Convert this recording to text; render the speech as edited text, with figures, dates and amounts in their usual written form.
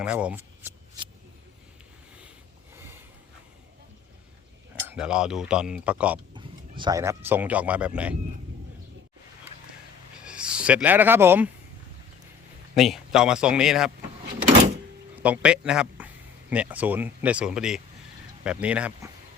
นะครับผม เดี๋ยวรอดูตอนประกอบ ใส่นะครับ ทรงจะออกมาแบบไหน เสร็จแล้วนะครับผม นี่จะออกมาทรงนี้นะครับ ตรงเป๊ะนะครับ เนี่ยศูนย์ได้ศูนย์พอดี แบบนี้นะครับ